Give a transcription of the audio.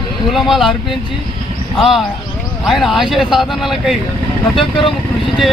పూలమాల అర్పించి ఆయన ఆశయ సాధనలకై ప్రతి ఒక్కరూ కృషి.